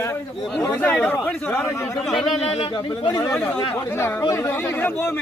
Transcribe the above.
3 வருஷம் ஆயிட்டு போலீஸ் வராங்க. போலீஸ் போவோமே.